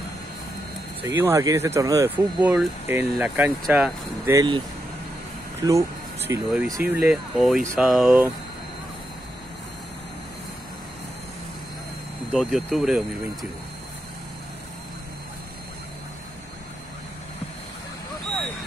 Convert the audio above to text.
Seguimos aquí en este torneo de fútbol en la cancha del Club Siloé Visible, hoy sábado 2 de octubre de 2021.